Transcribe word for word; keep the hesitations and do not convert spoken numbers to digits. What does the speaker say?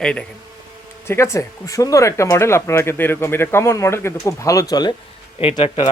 এই দেখেন, ঠিক আছে, খুব সুন্দর একটা মডেল। আপনারা কিন্তু এরকম, এটা কমন মডেল কিন্তু খুব ভালো চলে। এটা একটা।